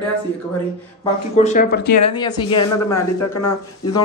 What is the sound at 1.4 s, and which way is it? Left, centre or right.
Speech, left.